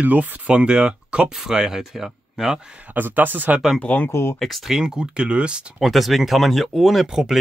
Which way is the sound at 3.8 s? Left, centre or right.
Left.